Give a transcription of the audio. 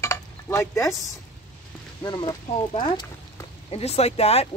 Like this. And then I'm going to pull back. And just like that,